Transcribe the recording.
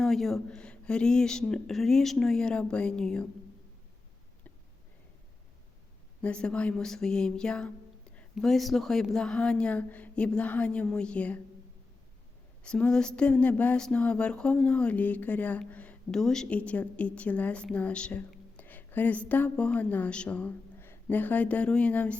Мною грішною рабинею. Називаймо своє ім'я, вислухай благання і благання моє. Змилостив небесного Верховного лікаря душ і тілес наших, Христа Бога нашого, нехай дарує нам.